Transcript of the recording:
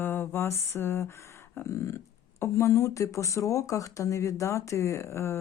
Вас обманути по сроках та не віддати.